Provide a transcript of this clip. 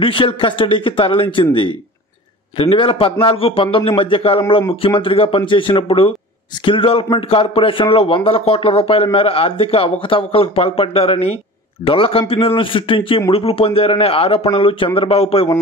Judicial కస్టడీకి తరలించింది. 2014-19 మధ్య కాలంలో ముఖ్యమంత్రిగా పనిచేసినప్పుడు స్కిల్ డెవలప్మెంట్ కార్పొరేషన్లో వందల కోట్ల రూపాయల మేర ఆర్థిక అవకతవకలకు పాల్పడ్డారని, డొల్ల కంపెనీలను సృష్టించి ముడుపులు పొందారనే ఆరోపణలు చంద్రబాబుపై ఉన్నాయి.